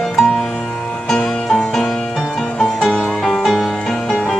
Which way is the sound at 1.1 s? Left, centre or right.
Centre.